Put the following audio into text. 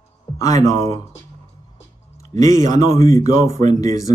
I know. Lee, I know who your girlfriend is.